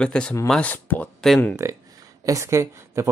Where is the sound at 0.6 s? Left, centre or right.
Left.